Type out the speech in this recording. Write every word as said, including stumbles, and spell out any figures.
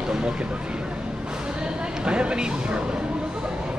The look and the feel. I haven't eaten here though.